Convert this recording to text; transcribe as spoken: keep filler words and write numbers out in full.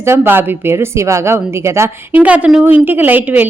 బాబీ పేరు శివాగా ఉంది కదా. ఇంకా అతను ఇంటికి లైట్.